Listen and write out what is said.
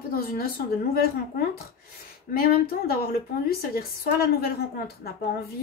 Dans une notion de nouvelle rencontre, mais en même temps, d'avoir le pendu, ça veut dire soit la nouvelle rencontre n'a pas envie,